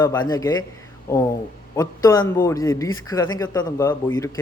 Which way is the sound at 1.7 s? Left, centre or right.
Centre.